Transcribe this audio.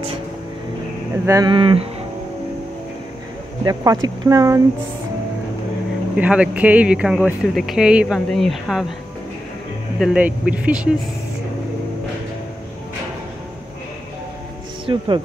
Then the aquatic plants. You have a cave, you can go through the cave, and then you have the lake with fishes. Super.